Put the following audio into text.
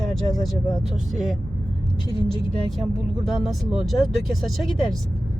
Çağıracağız acaba Tosya'ya pirince giderken bulgurdan nasıl olacağız? Döke saça gideriz.